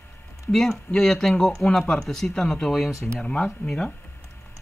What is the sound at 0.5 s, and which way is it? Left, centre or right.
Speech, centre.